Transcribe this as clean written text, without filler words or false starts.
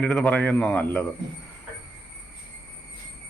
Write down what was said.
അടുത്ത് പറയുന്ന നല്ലത്.